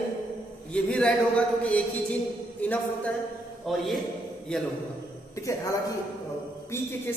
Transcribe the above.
ये भी रेड होगा क्योंकि एक ही जीन इनफ होता है, और ये येलो होगा, ठीक है। हालांकि पी के केस।